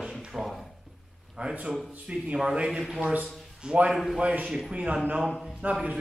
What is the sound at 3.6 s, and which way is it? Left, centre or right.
Speech, right.